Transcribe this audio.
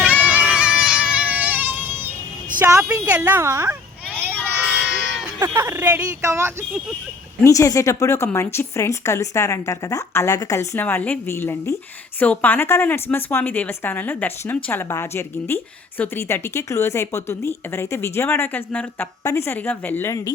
షాపింగ్కి వెళ్దామా? రెడీ, కమాన్. జర్నీ చేసేటప్పుడు ఒక మంచి ఫ్రెండ్స్ కలుస్తారంటారు కదా, అలాగ కలిసిన వాళ్ళే వీళ్ళండి. సో పానకాల నరసింహస్వామి దేవస్థానంలో దర్శనం చాలా బాగా జరిగింది. సో 3:30కే క్లోజ్ అయిపోతుంది. ఎవరైతే విజయవాడకి వెళ్తున్నారో తప్పనిసరిగా వెళ్ళండి.